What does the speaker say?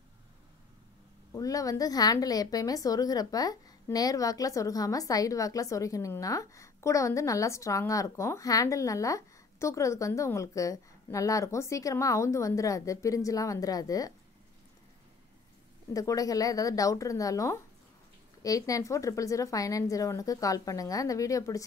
உள்ளே வந்து ஹேண்டில் எப்பயுமே சொருகிறப்ப நேர் வாக்கில் சொருகாமல் சைடு வாக்கில் சொருகினிங்கன்னா கூட வந்து நல்லா ஸ்ட்ராங்காக இருக்கும். ஹேண்டில் நல்லா தூக்குறதுக்கு வந்து உங்களுக்கு நல்லாயிருக்கும். சீக்கிரமாக அவுந்து வந்துடாது, பிரிஞ்சுலாம் வந்துடாது. இந்த கூடைகளில் ஏதாவது டவுட் இருந்தாலும் 8940005901க்கு கால் பண்ணுங்கள். இந்த வீடியோ பிடிச்சி.